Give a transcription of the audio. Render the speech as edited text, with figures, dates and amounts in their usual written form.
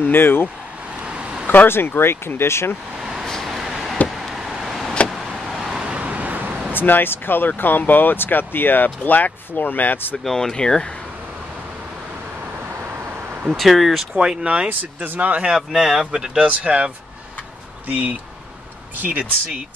New. Car's in great condition. It's a nice color combo. It's got the black floor mats that go in here. Interior's quite nice. It does not have nav, but it does have the heated seats.